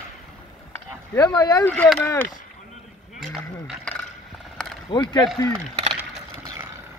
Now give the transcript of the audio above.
Hjem og hjælpe, Mads! Rul kantine.